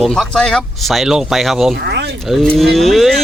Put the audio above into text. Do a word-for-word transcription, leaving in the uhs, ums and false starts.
ผม ผักใส่ครับ ใส่ลงไปครับผมเอ้ย